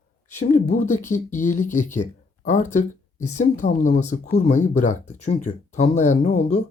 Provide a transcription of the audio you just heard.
Şimdi buradaki iyelik eki artık isim tamlaması kurmayı bıraktı. Çünkü tamlayan ne oldu?